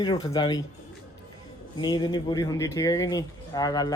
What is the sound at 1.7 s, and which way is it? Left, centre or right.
Speech, centre.